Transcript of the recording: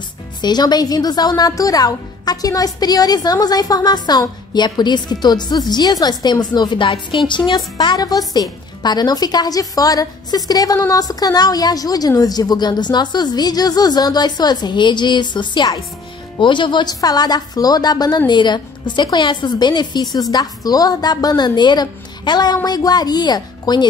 Sejam bem-vindos ao Natural. Aqui nós priorizamos a informação e é por isso que todos os dias nós temos novidades quentinhas para você. Para não ficar de fora, se inscreva no nosso canal e ajude-nos divulgando os nossos vídeos usando as suas redes sociais. Hoje eu vou te falar da flor da bananeira. Você conhece os benefícios da flor da bananeira? Ela é uma iguaria conhecida